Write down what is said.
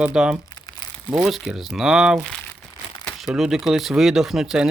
Дам. Бо Оскер знав, що люди колись видохнуться і не